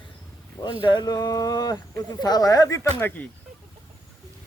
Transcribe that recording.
মনটা হলো কচু ফালাইয়া দিতাম নাকি?